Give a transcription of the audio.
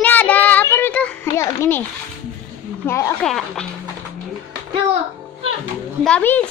Ini ada apa itu? Ayo gini. Ya, oke. Nggak bisa.